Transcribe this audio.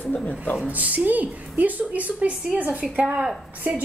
Fundamental, né? Sim, isso precisa ficar, ser.